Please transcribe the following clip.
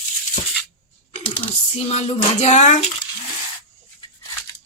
সিম আলু ভাজা।